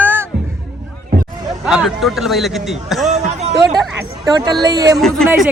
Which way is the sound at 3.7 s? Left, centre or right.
Centre.